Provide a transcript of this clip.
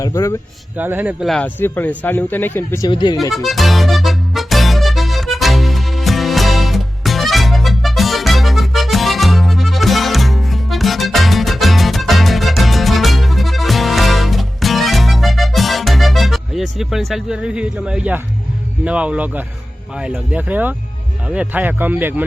બરોબર. તો હાલ હે ને પેલા શ્રીફળની સાલની ઉતારી નાખ્યું ને પછી વધેરી નાખ્યું. હજી શ્રીફળની સાલ ઉતારી નાખ્યું એટલે આવી ગયા નવા વ્લોગર ભાઈ લોગ દેખ રહ્યો. હવે થાય કમબેક.